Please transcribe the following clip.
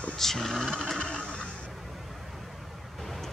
Check.